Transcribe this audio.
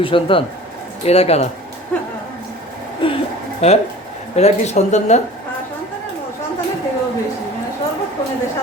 সন্তান, এরা কারা? হ্যাঁ, এরা কি সন্তান না? হ্যাঁ, সন্তানের থেকেও বেশি, মানে সর্বক্ষণ এদের।